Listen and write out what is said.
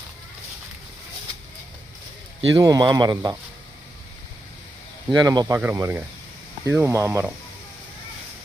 இதுவும் மாமரம் தான். இதை நம்ம பார்க்குற பாருங்க, இதுவும் மாமரம்.